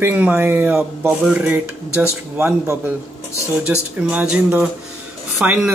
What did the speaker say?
My bubble rate just one bubble. So just imagine the fineness.